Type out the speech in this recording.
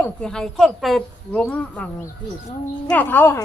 สิให้คนไปหลุมมั่งที่แม่เขาให้